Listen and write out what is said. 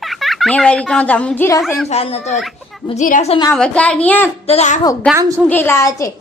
મેં वरी चवंदा मुंहिंजी रसोई में स्वाद नथो अचे, मुंहिंजी रसोई में वघार ॾियां त आखो गाम सूंघे लाइ अचे।